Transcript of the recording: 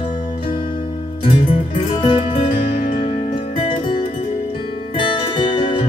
(no speech)